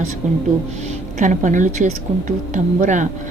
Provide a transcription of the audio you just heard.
కాసుకుంటూ తన పనులు చేసుకుంటూ తంబుర.